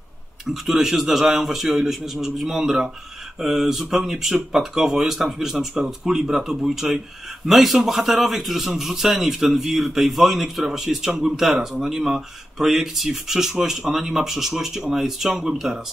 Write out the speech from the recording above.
które się zdarzają, właściwie o ile śmierć może być mądra, zupełnie przypadkowo. Jest tam śmierć na przykład od kuli bratobójczej. No i są bohaterowie, którzy są wrzuceni w ten wir tej wojny, która właściwie jest ciągłym teraz. Ona nie ma projekcji w przyszłość, ona nie ma przeszłości, ona jest ciągłym teraz.